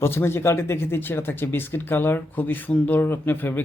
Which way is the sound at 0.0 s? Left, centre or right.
Left.